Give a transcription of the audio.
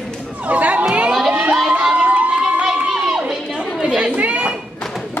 Is that me? A lot of you guys obviously think it might be you, but you know who it is. Me?